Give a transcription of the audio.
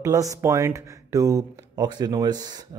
Plus point to OxygenOS.